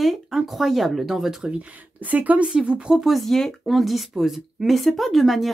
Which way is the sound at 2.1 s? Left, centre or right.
Right.